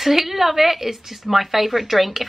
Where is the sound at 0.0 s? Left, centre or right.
Centre.